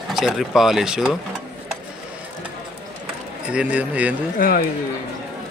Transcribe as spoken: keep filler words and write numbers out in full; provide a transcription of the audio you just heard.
Cherry polish. ఇదేంది ఏంది? ఇది.